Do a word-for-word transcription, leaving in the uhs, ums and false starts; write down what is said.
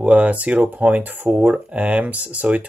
uh, zero point four amps, so it